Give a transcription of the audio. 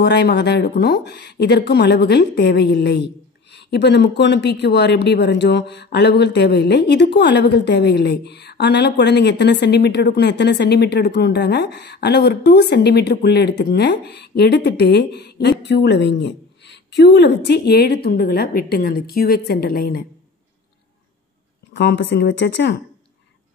தோராயமாக தான் எடுக்கணும். இதற்கும் அளவுகள் தேவையில்லை. இப்போ இந்த முக்கோணம் PQR எப்படி வரைஞ்சோம்? அளவுகள் தேவையில்லை. இதுக்கும் அளவுகள் தேவையில்லை. ஆனாலும் குழந்தைங்க எத்தனை சென்டிமீட்டர் எடுக்கணும், எத்தனை சென்டிமீட்டர் எடுக்கணுன்றாங்க. அதில் ஒரு 2 சென்டிமீட்டருக்குள்ளே எடுத்துக்கோங்க. எடுத்துட்டு க்யூவில் வைங்க. க்யூவில் வச்சு 7 துண்டுகளை வெட்டுங்க. அந்த QX என்ற லைனை காம்பஸ் இங்கே வச்சாச்சா?